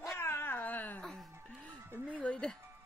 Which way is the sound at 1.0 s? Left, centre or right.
Centre.